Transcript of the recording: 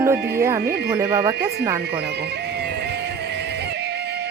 দিয়ে আমি ভোলে বাবাকে স্নান করাবো।